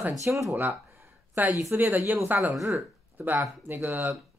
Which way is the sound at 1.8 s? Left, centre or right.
Right.